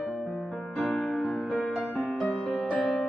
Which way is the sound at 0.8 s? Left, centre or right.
Left.